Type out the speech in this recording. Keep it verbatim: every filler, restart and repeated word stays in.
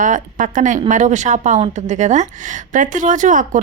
పక్కనే మరొక షాపా ఉంటుంది కదా, ప్రతిరోజు ఆ.